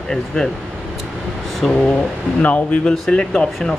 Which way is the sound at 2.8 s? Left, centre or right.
Centre.